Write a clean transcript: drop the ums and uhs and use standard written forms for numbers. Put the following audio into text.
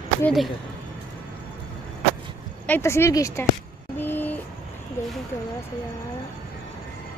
ये देख, एक तस्वीर खींचता है। अभी देखें कैमरा सही आ रहा।